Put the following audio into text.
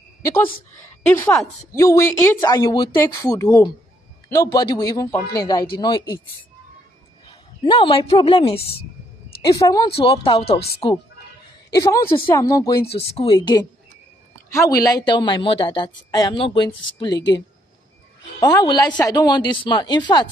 Because, in fact, you will eat and you will take food home. Nobody will even complain that I did not eat. Now, my problem is, if I want to opt out of school, if I want to say I'm not going to school again, how will I tell my mother that I am not going to school again? Or how will I say I don't want this man? In fact,